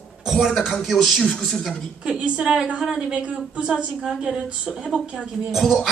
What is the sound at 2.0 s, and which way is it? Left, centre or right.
A woman's voice, right.